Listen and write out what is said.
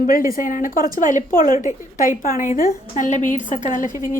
Simple ഡിസൈനാണ്. കുറച്ച് വലിപ്പമുള്ള ടൈപ്പാണ് ഇത്. നല്ല ബീഡ്സൊക്കെ നല്ല.